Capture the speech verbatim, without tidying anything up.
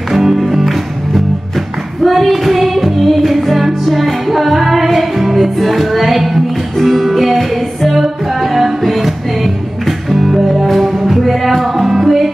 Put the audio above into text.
Funny thing is, I'm trying hard. It's unlike me to get so caught up in things, but I won't quit, I won't quit.